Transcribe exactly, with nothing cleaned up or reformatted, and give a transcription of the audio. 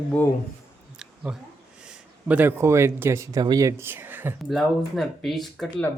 બહુ બધા ખોવાઈ જ ગયા, સીધા વૈયા જ ગયા. બ્લાઉઝના પીસ કેટલા.